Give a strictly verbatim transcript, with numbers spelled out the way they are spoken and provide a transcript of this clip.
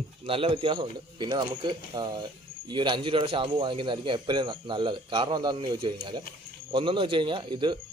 നല്ല വ്യത്യാസമുണ്ട്. പിന്നെ നമുക്ക് ഈ ഒരു അഞ്ച് രൂപയുടെ ഷാമ്പു വാങ്ങിക്കുന്നതായിരിക്കും എപ്പോഴും നല്ലത്. കാരണം എന്താണെന്ന് ചോദിച്ചു കഴിഞ്ഞാൽ, ഒന്നെന്ന് വെച്ച് കഴിഞ്ഞാൽ ഇത്.